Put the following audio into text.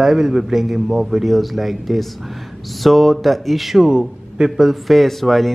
I will be bringing more videos like this. So the issue people face while